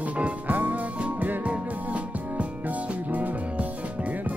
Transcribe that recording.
That I can get your sweet love.